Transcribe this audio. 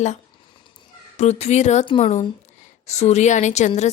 पृथ्वी रथ म्हणून सूर्य आणि चंद्र.